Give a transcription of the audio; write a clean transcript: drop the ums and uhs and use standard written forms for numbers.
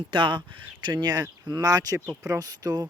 Czy nie. Macie po prostu.